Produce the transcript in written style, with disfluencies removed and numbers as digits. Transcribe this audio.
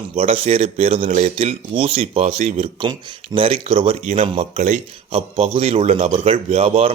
வடசேரி பேருந்து நிலையத்தில் ஊசி பாசி விற்கும் நரிக்குறவர் இன மக்களை அப்பகுதியில் உள்ள நபர்கள் வியாபாரம்.